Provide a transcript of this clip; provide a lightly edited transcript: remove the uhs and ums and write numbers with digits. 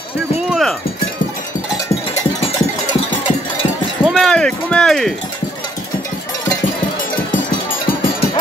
Segura! Como é aí? Como é aí?